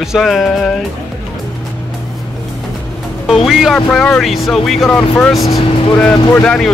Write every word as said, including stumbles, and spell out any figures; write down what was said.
Side. So we are priority, so we got on first, but uh, poor Danny.